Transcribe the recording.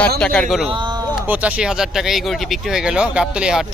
টাকার গরু 85,000 টাকা এই গরুটি বিক্রি হয়ে গেল গাবতলী হাট।